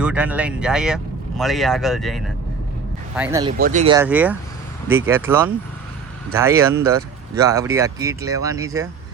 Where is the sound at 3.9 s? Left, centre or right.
Centre.